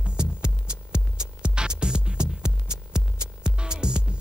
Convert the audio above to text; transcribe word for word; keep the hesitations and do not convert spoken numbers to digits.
(no speech)